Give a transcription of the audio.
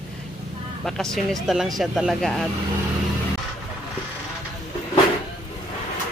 Bakasyonista lang siya talaga at.